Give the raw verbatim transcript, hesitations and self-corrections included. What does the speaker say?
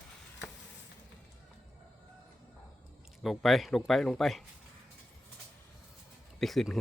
ลงไปลงไปลงไป ไปขึ้น